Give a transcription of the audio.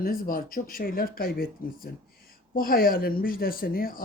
Var. Çok şeyler kaybetmişsin. Bu hayalin müjdesini.